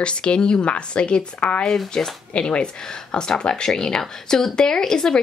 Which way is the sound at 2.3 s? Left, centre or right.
Left.